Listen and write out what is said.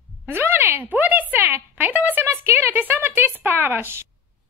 Zvone, budi se! Pa idemo se maskirati, samo ti spavaš.